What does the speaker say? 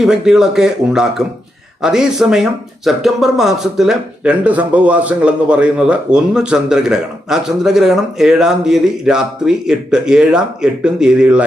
ഇഫക്റ്റുകളൊക്കെ ഉണ്ടാക്കും. അതേസമയം സെപ്റ്റംബർ മാസത്തിലെ രണ്ട് സംഭവവാസങ്ങളെന്ന് പറയുന്നത്, ഒന്ന് ചന്ദ്രഗ്രഹണം. ആ ചന്ദ്രഗ്രഹണം 7-ാം തീയതി രാത്രി 8, 7-ഉം 8-ഉം തീയതികളിലായി.